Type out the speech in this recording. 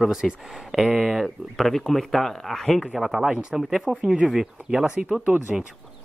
Pra vocês. Pra ver como é que tá a renca que ela tá lá, gente, tá até fofinho de ver. E ela aceitou todos, gente.